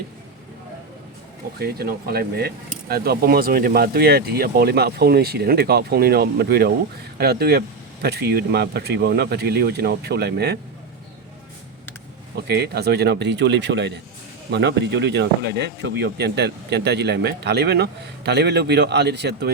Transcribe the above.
Okay ကျွန်တော်ခေါ်လိုက်မယ်။အဲတော့ပုံမှန်ဆိုရင်ဒီမှာသူ့ရဲ့ဒီအပေါ်လေးမှာအဖုံးလေးရှိတယ်နော်ဒီကောင်အဖုံးလေးတော့မတွေ့တော့ဘူး။အဲ့တော့သူ့ရဲ့ battery ကိုဒီမှာ battery ပေါ့နော် battery လေးကိုကျွန်တော်ဖြုတ်လိုက်မယ်။ Okay ဒါဆိုကျွန်တော် battery ကြိုးလေးဖြုတ်လိုက်တယ်။မနော် battery ကြိုးလေးကျွန်တော်ဖြုတ်လိုက်တယ်ဖြုတ်ပြီးတော့ပြန်တပ်ကြည့်လိုက်မယ်။ဒါလေးပဲနော်ဒါလေးပဲလုပ်ပြီးတော့အားလေးတစ်ချက်သွင်း။